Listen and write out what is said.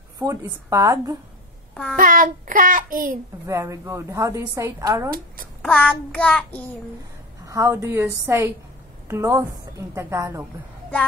Food is pag. Pagkain. Very good. How do you say it, Aaron? Pagkain. How do you say cloth in Tagalog?